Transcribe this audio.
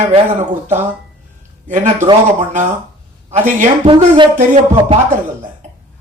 வேதனை கொடுத்தான், என்ன துரோகம் பண்ணான், அதை என் ப்ரொடியூசர் தெரிய பார்க்கறது இல்லை.